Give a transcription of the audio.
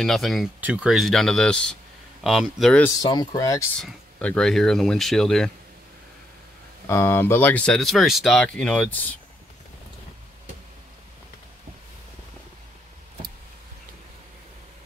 Nothing too crazy done to this. There is some cracks, like right here in the windshield here. But like I said, it's very stock. You know, it's.